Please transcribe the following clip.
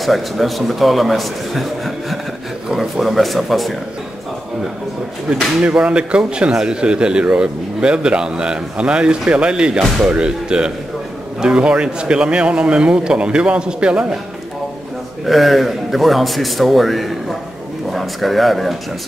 Exakt, så den som betalar mest kommer få de bästa passningarna. Nuvarande coachen här i Södertälje då, Vedran, han har ju spelat i ligan förut. Du har inte spelat med honom men mot honom. Hur var han som spelare? Det var ju hans sista år på hans karriär egentligen.